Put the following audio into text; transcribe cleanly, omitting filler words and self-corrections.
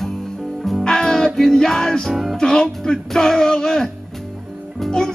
Ein geniales Trompeteure.